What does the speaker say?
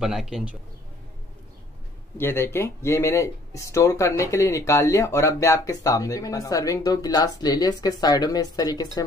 बना के एंजॉय। ये देखें, ये मैंने स्टोर करने के लिए निकाल लिया और अब मैं आपके सामने मैंने सर्विंग 2 गिलास ले लिया। इसके साइडों में इस तरीके से।